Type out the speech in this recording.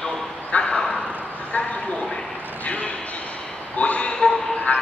高尾須崎方面11時55分発。